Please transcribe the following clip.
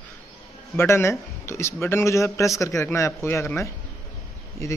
Button है, तो इस बटन को जो है प्रेस करके रखना है। आपको क्या करना है, ये।